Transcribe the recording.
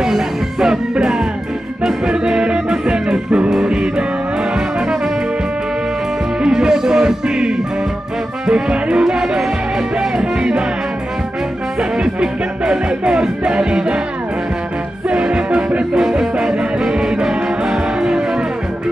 La sombra, nos perderemos en la oscuridad. Y yo por ti dejaré una eternidad, sacrificando la inmortalidad. Seremos presos de esta realidad.